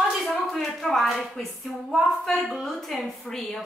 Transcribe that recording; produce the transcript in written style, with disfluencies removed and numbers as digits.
Oggi siamo qui per provare questi wafer gluten free.